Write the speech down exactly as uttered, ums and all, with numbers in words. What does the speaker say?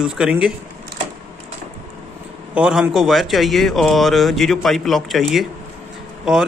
Use करेंगे। और हमको वायर चाहिए और ये जो पाइप लॉक चाहिए और।